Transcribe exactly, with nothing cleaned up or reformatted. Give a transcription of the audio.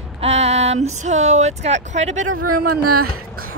Um, so it's got quite a bit of room on the